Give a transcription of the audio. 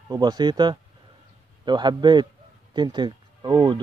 وبسيطة. لو حبيت تنتج عود.